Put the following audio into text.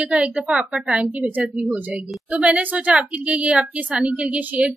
एक दफा आपका टाइम की बचत भी हो जाएगी। तो मैंने सोचा आपके लिए ये आपकी आसानी के लिए शेयर।